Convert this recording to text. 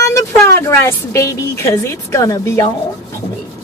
the progress, baby, because it's gonna be on point.